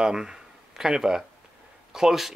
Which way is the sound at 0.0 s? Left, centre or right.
Centre.